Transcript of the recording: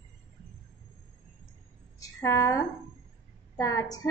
छाता।